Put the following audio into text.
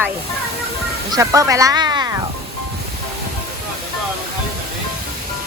ชอปเปอร์ไปแล้ว